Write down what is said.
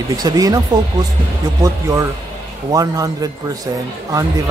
Ibig sabihin ng focus, you put your 100% undivided.